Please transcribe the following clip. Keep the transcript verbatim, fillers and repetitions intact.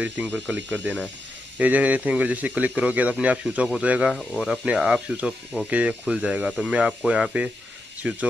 Everything पर click कर देना है। ये एवरीथिंग पर जैसे क्लिक करोगे तो अपने आप स्विच ऑफ हो जाएगा और अपने आप स्विच ऑफ होके खुल जाएगा। तो मैं आपको यहाँ पे स्विच।